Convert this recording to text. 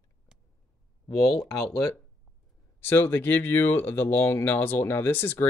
Wall outlet. So they give you the long nozzle. Now this is great.